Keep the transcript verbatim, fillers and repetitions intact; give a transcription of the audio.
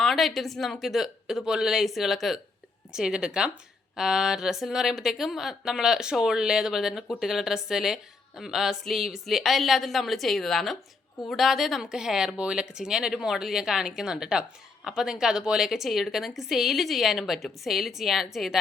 ഐറ്റംസിൽ നമുക്കിത് ഇതുപോലുള്ള ലേസുകളൊക്കെ ചെയ്തെടുക്കാം. ഡ്രസ്സിൽ എന്ന് പറയുമ്പോഴത്തേക്കും നമ്മൾ ഷോളിൽ, അതുപോലെ തന്നെ കുട്ടികളുടെ ഡ്രസ്സിൽ, സ്ലീവ്സിൽ, അതെല്ലാത്തിലും നമ്മൾ ചെയ്തതാണ്. കൂടാതെ നമുക്ക് ഹെയർ ബോയിലൊക്കെ ചെയ്യും. ഞാനൊരു മോഡൽ ഞാൻ കാണിക്കുന്നുണ്ട് കേട്ടോ. അപ്പോൾ നിങ്ങൾക്ക് അതുപോലെയൊക്കെ ചെയ്തെടുക്കാം. നിങ്ങൾക്ക് സെയിൽ ചെയ്യാനും പറ്റും. സെയിൽ ചെയ്യാൻ ചെയ്താൽ.